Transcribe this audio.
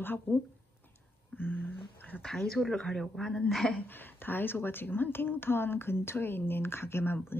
하고 그래서 다이소를 가려고 하는데 다이소가 지금 헌팅턴 근처에 있는 가게만 문을